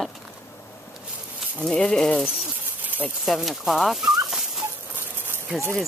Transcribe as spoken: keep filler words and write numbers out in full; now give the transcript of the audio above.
And it is like seven o'clock because it is.